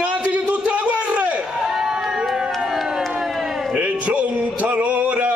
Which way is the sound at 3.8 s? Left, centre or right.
Right.